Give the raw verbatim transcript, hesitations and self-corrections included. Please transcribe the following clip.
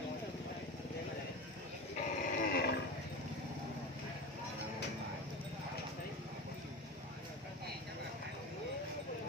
(no speech)